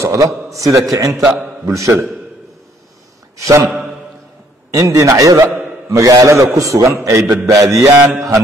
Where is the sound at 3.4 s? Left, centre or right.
Right.